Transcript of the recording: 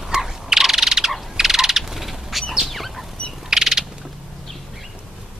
(no speech)